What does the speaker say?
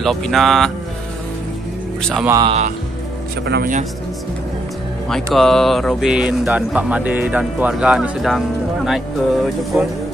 Lovina bersama siapa namanya? Michael, Robin, dan Pak Made dan keluarga ini sedang naik ke Jukung.